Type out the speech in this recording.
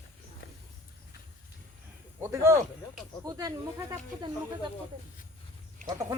ওদিকে। ফুদেন মুখে চাপ, ফুদেন মুখে চাপ, ফুদেন। কতক্ষণ?